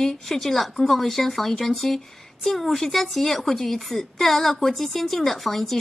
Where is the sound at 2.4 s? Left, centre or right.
Centre.